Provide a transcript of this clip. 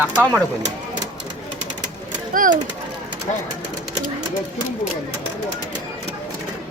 싸움하려고 했네. 응. 너 드론 보러 간다.